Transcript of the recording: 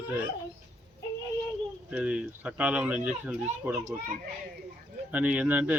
ఇది సకాలంలో ఇంజక్షన్ తీసుకోవడం కోసం. కానీ ఏంటంటే.